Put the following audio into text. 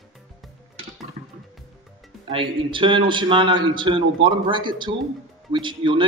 A internal Shimano internal bottom bracket tool, which you'll